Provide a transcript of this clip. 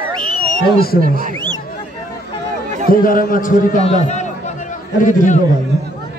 Thank you so much. त्यही गरममा छोरी पाउँदा अलिकति रिपो भयो।